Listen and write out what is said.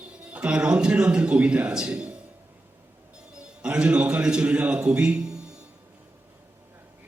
তার রন্ধ্রে রন্ধ্রে কবিতা আছে। আরেকজন অকালে চলে যাওয়া কবি।